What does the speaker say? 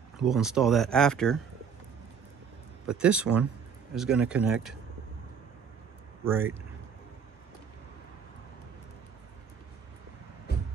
We'll install that after, but this one is going to connect right.